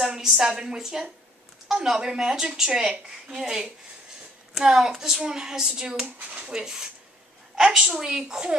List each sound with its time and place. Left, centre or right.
0.0 s a child's voice: centre
6.0 s speech: right
6.4 s a child's voice: centre